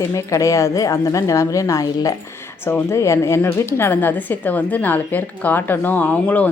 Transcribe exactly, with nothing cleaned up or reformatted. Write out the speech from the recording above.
கிடையாது. அந்த மாதிரி நிலமையிலையும் நான் இல்லை. ஸோ வந்து என் என்னோடய வீட்டில் நடந்த அதிசயத்தை வந்து நாலு பேருக்கு காட்டணும், அவங்களும்.